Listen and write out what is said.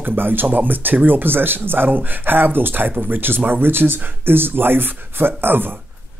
About? You talking about material possessions? I don't have those type of riches. My riches is life forever.